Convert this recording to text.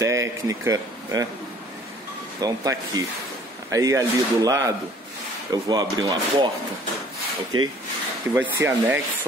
Técnica, né? Então tá aqui. Aí ali do lado eu vou abrir uma porta, ok? Que vai ser anexo.